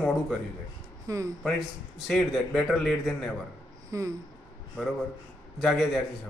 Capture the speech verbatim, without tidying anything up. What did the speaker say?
મોડું કર્યું છે, હમ પણ it's said that better late than never. હમ બરોબર, જાગ્યા ત્યારથી.